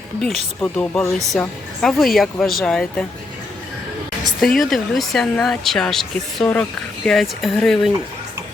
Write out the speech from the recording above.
Більш сподобалися. А ви як вважаєте? Стою, дивлюся на чашки 45 гривень.